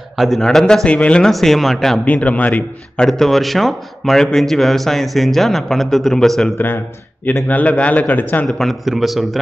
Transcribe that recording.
அது நடந்தால் செய்வேன், இல்லைன்னா செய்ய மாட்டேன் அப்படின்ற மாதிரி. அடுத்த வருஷம் மழை பெஞ்சு விவசாயம் செஞ்சால் நான் பணத்தை திரும்ப செலுத்துகிறேன், எனக்கு நல்ல வேலை கிடைச்சா அந்த பணத்தை திரும்ப செலுத்துகிறேன்.